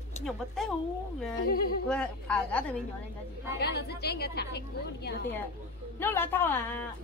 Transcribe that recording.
Nyuam npua teb huv, kuv pham kav tus me nyuam li ntawd. Nó là thau à.